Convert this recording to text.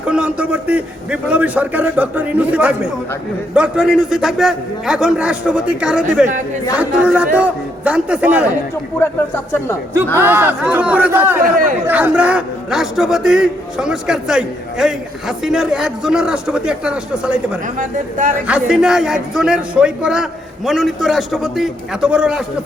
এখন অন্তর্বর্তী বিপ্লবী সরকারের ডক্টর ইউনূসই থাকবে, ডক্টর ইউনূসই থাকবে। এখন রাষ্ট্রপতি কারে দিবে ছাত্ররা তো জানতেছে না, চুপ করে চাচ্ছেন না, চুপ করে যাচ্ছে না। আমরা রাষ্ট্রপতি সংস্কার চাই। এই হাসিনার একজনের রাষ্ট্রপতি একটা রাষ্ট্র চালাইতে পারে না। হাসিনা একজনের সই করা মনোনীত রাষ্ট্রপতি এত বড় রাষ্ট্র।